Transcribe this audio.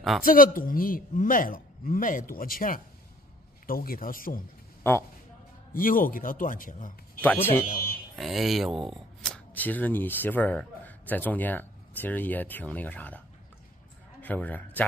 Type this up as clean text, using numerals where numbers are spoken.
啊，这个东西卖了，卖多钱，都给他送去。哦，以后给他断亲了，断亲。哎呦，其实你媳妇儿在中间，其实也挺那个啥的，是不是？家。